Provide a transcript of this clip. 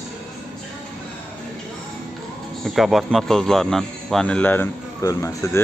Qabartma tozlarla vanillərin bölməsidir.